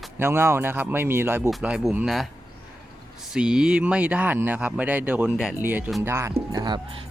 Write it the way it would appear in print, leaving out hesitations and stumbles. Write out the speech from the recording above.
เงาๆนะครับ ไม่มีรอยบุบรอยบุ๋มนะ สีไม่ด้านนะครับ ไม่ได้โดนแดดเลียจนด้านนะครับ